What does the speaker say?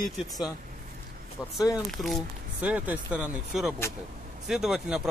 Светится по центру, с этой стороны, все работает. Следовательно,